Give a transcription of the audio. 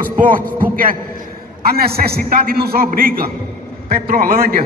Transportes, porque a necessidade nos obriga. Petrolândia.